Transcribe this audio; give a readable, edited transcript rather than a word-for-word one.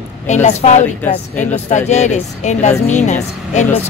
En las fábricas, en los talleres, en las minas, en los